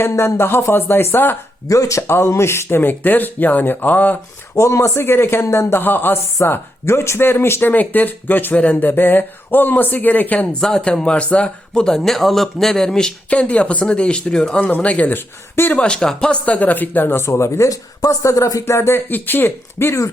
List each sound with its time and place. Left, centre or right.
0.0 s speech: left
1.6 s speech: left
4.5 s speech: left
5.8 s speech: left
6.4 s speech: left
7.7 s speech: left
10.6 s speech: centre
13.3 s speech: left
16.5 s speech: left
17.7 s speech: left
18.6 s speech: left
19.0 s speech: left